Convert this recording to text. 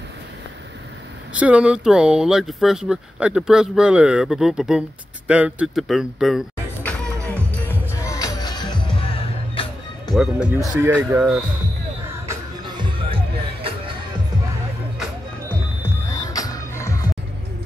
Sit on the throne like the fresh, like the press Bel Air. Boom, boom, boom, boom, boom, boom. Welcome to UCA, guys.